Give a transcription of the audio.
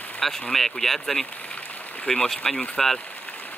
Este megyek ugye edzeni, úgyhogy most megyünk fel.